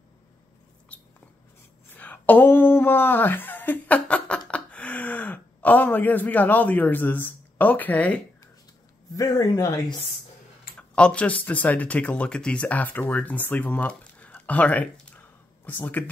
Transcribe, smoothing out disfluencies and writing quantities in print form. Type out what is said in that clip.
Oh my! Oh my goodness, we got all the Urzas. Okay. Very nice. I'll just decide to take a look at these afterwards and sleeve them up. All right. Let's look at